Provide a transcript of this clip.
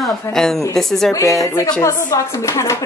And this is our bed, which is box and we can't open.